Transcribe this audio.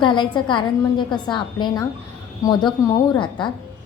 घालायचं कारण म्हणजे कसं, आपले ना मोदक मऊ राहतात.